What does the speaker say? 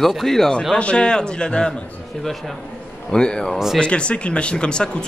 Plaisanterie là. C'est pas cher, dit la dame. C'est pas cher. Parce qu'elle sait qu'une machine comme ça coûte.